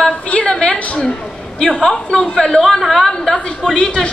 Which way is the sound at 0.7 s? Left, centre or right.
Left.